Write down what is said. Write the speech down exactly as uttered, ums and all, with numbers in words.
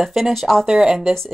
A Finnish author, and this